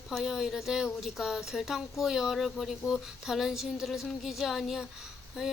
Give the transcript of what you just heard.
이르되 우리가 결단코 여호와를 버리고 다른 신들을 섬기지 아니하였나이다.